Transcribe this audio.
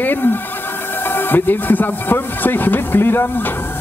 Mit insgesamt 50 Mitgliedern.